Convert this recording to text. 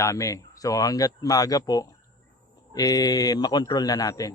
Dami. So hanggat maaga po, eh makontrol na natin.